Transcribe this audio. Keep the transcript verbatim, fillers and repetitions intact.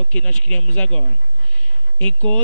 O que nós criamos agora. Encode.